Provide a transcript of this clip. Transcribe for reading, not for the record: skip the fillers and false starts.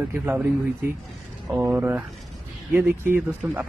की फ्लावरिंग हुई थी। और ये देखिए दोस्तों।